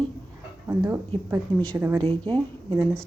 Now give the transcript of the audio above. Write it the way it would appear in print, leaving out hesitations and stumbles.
ಒಂದು 20 ನಿಮಿಷದವರೆಗೆ ಇದನ್ನು.